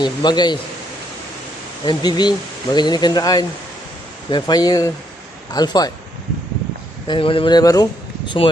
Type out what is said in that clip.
Berbagai MPV, berbagai jenis kenderaan, Vellfire, Alphard dan model-model baru semua.